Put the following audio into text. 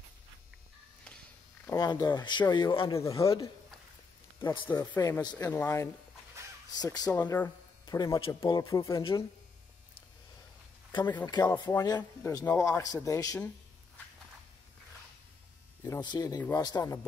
I wanted to show you under the hood. That's the famous inline six-cylinder, pretty much a bulletproof engine. Coming from California, there's no oxidation. You don't see any rust on the